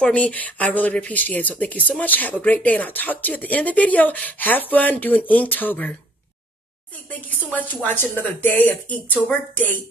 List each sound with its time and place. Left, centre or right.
0.0 s speech: left
7.5 s speech: left